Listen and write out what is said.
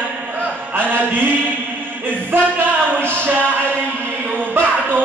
أنا دي الذكاء والشاعرية وبعده.